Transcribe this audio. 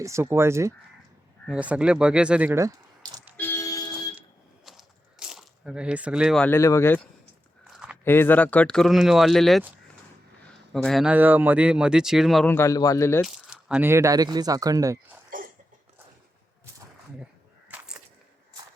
सुकवायची. बघा, सगळे बगेच आहेत इकडे. बघा, हे सगळे वाळलेले बघे आहेत. हे जरा कट करून वाळलेले आहेत. बघा, ह्यांना मध्ये मध्ये चीड मारून वाळलेले आहेत आणि हे डायरेक्टलीच अखंड आहे.